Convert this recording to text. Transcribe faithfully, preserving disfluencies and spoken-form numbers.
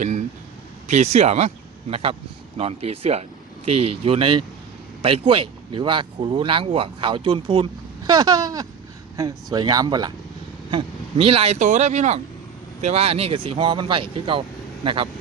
เป็น ผีเสื้อมั้งนะครับหนอนผีเสื้อที่อยู่ใน ใบกล้วย หรือว่าขูรูนางอ้วขาวจุนพูน สวยงามบ่ล่ะ มีหลายตัวเด้อพี่น้อง แต่ว่าอันนี้ก็สีหอมันไว้คือเก่านะครับ